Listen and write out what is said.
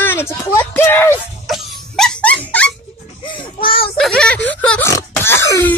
It's a collector's! Wow.